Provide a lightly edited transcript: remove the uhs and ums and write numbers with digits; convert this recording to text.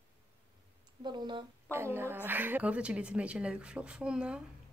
Ballonnen. En ik hoop dat jullie het een beetje een leuke vlog vonden.